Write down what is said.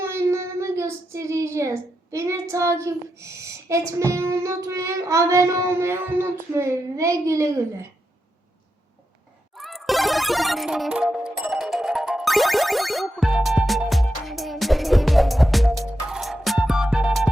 Oyunlarımı göstereceğiz. Beni takip etmeyi unutmayın, abone olmayı unutmayın ve güle güle.